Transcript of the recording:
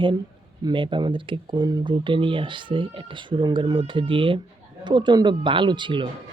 Map আমাদেরকে কোন রুটে নিয়ে আসছে, একটা সুড়ঙ্গের মধ্যে দিয়ে। প্রচণ্ড বালু ছিল।